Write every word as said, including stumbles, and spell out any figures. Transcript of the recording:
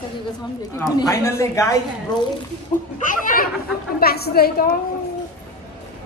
Finally guys, bro. बासिँदै त।